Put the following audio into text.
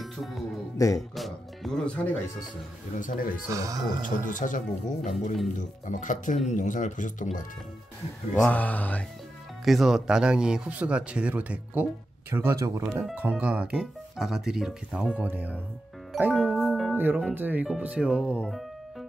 유튜브가 이런 사례가 있었어요. 이런 사례가 있어갖고 저도 찾아보고 람보르님도 아마 같은 영상을 보셨던 것 같아요. 그래서 와, 그래서 나낭이 흡수가 제대로 됐고 결과적으로는 건강하게 아가들이 이렇게 나온 거네요. 아유, 여러분들 이거 보세요.